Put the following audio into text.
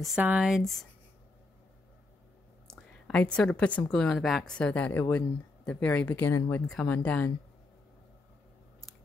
The sides. I sort of put some glue on the back so that it wouldn't, the very beginning wouldn't come undone.